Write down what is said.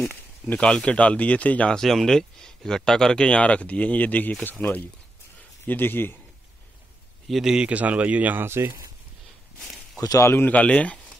निकाल के डाल दिए थे, यहाँ से हमने इकट्ठा करके यहाँ रख दिए। ये देखिए किसान भाइयों, ये देखिए किसान भाइयों, यहाँ से कुछ आलू निकाले हैं।